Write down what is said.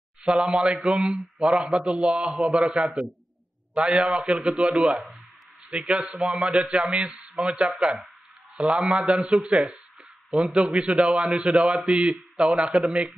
Assalamualaikum warahmatullahi wabarakatuh. Saya Wakil Ketua 2, Stikes Muhammadiyah Ciamis mengucapkan selamat dan sukses untuk wisudawan wisudawati tahun akademik.